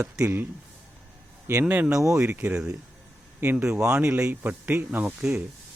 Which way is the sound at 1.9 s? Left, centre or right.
Right.